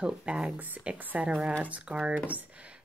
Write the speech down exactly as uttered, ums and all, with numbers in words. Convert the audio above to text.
Tote bags, et cetera, scarves.